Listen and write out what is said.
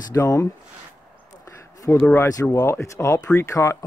Dome for the riser wall. It's all pre-cut,